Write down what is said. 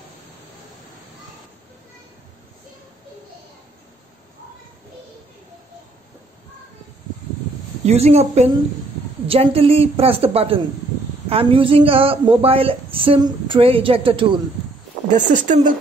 Using a pin, gently press the button. I am using a mobile SIM tray ejector tool. The system will